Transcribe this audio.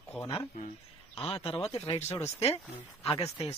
కోనర్. ఆ తర్వాత right side వస్తే అగస్త్య.